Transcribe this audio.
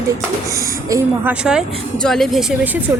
দেখি এই মহাশয় জলে ভেসে ভেসে চলে।